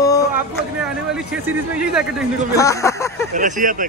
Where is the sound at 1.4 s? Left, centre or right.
Centre.